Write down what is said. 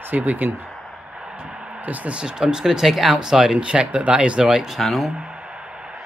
See if we can. I'm just going to take it outside and check that that is the right channel.